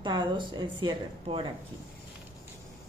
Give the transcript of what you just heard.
El cierre por aquí.